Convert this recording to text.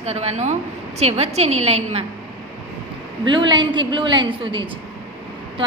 કરવાનો છે વચ્ચેની લાઈનમાં, બ્લુ લાઇનથી બ્લુ લાઇન સુધી જ. તો.